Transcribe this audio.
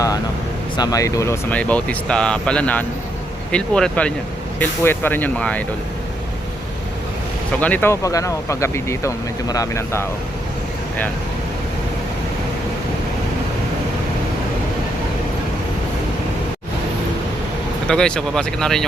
Ano, sa may dulo, sa may Bautista Palanan, Gil Puyat pa rin yun. Gil Puyat pa rin yun, mga idol. So ganito pag ano, pag gabi dito, medyo marami ng tao. Ayan. Ito guys, so papasok na rin yung